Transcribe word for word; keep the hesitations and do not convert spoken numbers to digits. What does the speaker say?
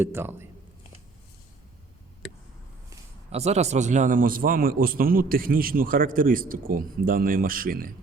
Деталей. А зараз розглянемо з вами основну технічну характеристику даної машини.